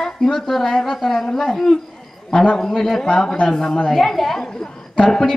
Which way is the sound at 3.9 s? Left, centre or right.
Centre.